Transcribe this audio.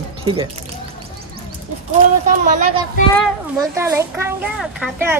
ठीक है। स्कूल में सब मना करते हैं, बोलता नहीं खाएंगे, खाते हैं।